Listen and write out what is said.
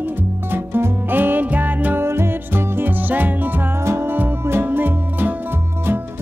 Ain't got no lips to kiss and talk with me.